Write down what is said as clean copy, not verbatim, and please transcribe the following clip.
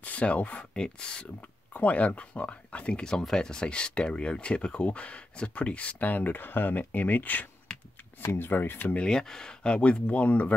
Itself, it's quite a, well, I think it's unfair to say stereotypical. It's a pretty standard hermit image. Seems very familiar, with one